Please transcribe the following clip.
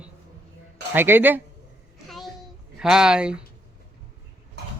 હાય કહી દે. હાય.